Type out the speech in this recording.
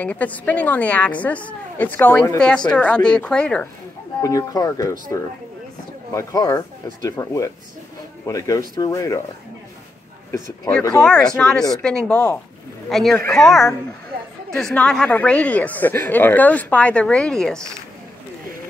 If it's spinning on the axis, it's going faster on the equator. When your car goes through, my car has different widths. When it goes through radar, is it part Your car is not a spinning ball, and your car does not have a radius. It goes by the radius.